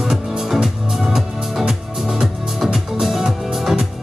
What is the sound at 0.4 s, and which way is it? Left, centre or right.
Music, centre.